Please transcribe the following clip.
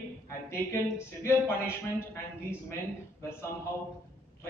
Had taken severe punishment, and these men were somehow